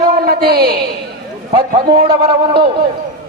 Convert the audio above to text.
ఉన్నది. 13వ రౌండ్.